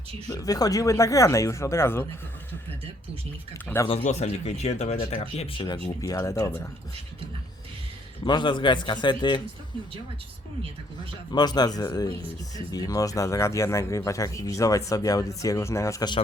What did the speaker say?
Wychodziły nagrane już od razu. Dawno z głosem nie kręciłem, to będę teraz pieprzył jak głupi, ale dobra. Można zgrać z kasety, można z CD, można z radia nagrywać, archiwizować sobie audycje różne, na przykład.